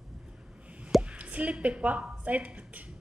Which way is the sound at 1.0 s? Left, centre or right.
Right.